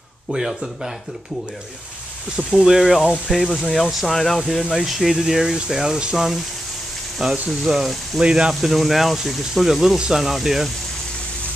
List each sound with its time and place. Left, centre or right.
0.3 s speech: centre
2.5 s speech: centre
3.6 s speech: centre
7.4 s speech: centre
8.2 s speech: centre
8.5 s speech: centre